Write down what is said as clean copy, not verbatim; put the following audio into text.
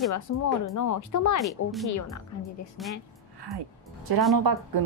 はスモールの一回り大きいような感じですね。はい。こちらのバッグ。